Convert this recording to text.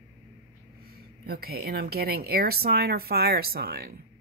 Okay, and I'm getting air sign or fire sign.